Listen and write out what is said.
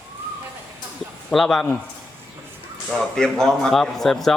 ระวัง ก็เตรียมพร้อมครับ ครับเสริม